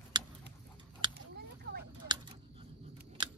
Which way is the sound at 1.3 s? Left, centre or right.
Right.